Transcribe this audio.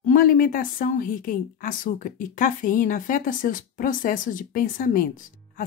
Uma alimentação rica em açúcar e cafeína afeta seus processos de pensamentos.